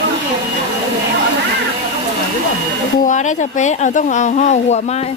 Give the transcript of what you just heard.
หัวได้จะเป๊ะเอาต้องเอาห่อหัวมา